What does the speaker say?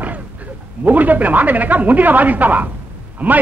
మొగుడు చెప్పిన మాట వినక ముందుగా వాదిస్తావా? అమ్మాయి.